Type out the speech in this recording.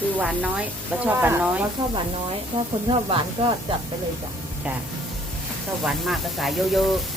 คือหวานน้อยเราชอบหวานน้อย เราชอบหวานน้อย ถ้าคนชอบหวานก็จัดไปเลยจ้ะ จ้ะ ชอบหวานมากก็ใส่เยอะๆ